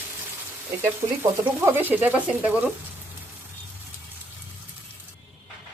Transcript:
এটা খুলি কতটুকু হবে সেটা একবার চিন্তা করুন।